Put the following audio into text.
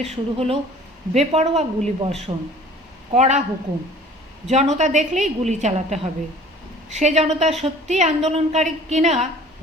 শুরু হলো বেপরোয়া গুলিবর্ষণ। কড়া হুকুম, জনতা দেখলেই গুলি চালাতে হবে। সে জনতা সত্যিই আন্দোলনকারী কিনা।